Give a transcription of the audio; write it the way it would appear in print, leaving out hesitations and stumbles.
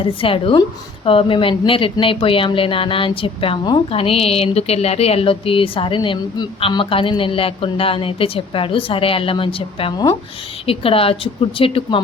అరిశాడు. మేము వెంటనే రిటర్న్ అయిపోయాంలే నాన్న అని చెప్పాము. కానీ ఎందుకు వెళ్ళారు, వెళ్ళొద్దు ఈసారి నేను అమ్మ కానీ నేను లేకుండా అని అయితే చెప్పాడు. సరే వెళ్ళమని చెప్పాము. ఇక్కడ చిక్కుడు చెట్టుకు మా